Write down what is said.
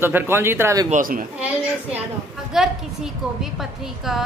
तो फिर कौन जीत रहा है बिग बॉस में? एलविश यादव। अगर किसी को भी पथरी का।